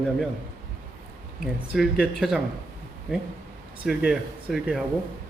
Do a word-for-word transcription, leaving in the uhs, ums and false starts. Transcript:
뭐냐면 예, 쓸개 췌장, 예? 쓸개 쓸개하고.